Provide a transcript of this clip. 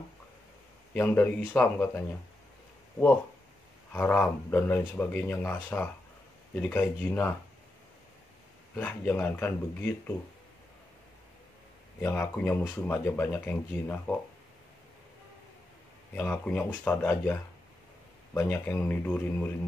Yang dari Islam katanya, wah haram dan lain sebagainya, ngasah, jadi kayak jinah. Lah jangankan begitu, yang akunya muslim aja banyak yang jinah kok. Yang akunya ustadz aja banyak yang nidurin murid.